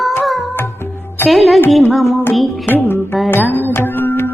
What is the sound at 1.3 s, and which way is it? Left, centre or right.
Speech, centre.